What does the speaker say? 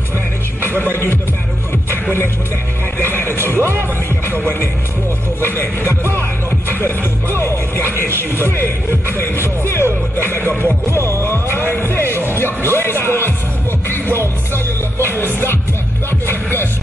Mad at you, remember I used to battle crew. Back when Antoinette had that attitude. For me, I'm going in, walls closing in. Got a thousand of these pistols, my niggas got issues. 3, Same song, 2, with the mega ball. 1, Yeah, I was born super, B-roll, cellular phones, stop back in the flesh.